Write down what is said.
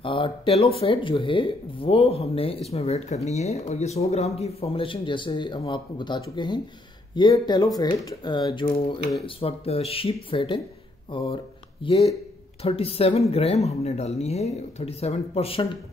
टेलो fat जो है वो हमने इसमें वेट करनी है और ये 100 ग्राम की फॉर्मुलेशन जैसे हम आपको बता चुके हैं। ये टेलो फैट जो इस वक्त शीप फैट है और ये 37 ग्राम हमने डालनी है, 37%।